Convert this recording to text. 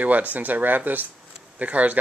What, since I wrapped this, the car's got.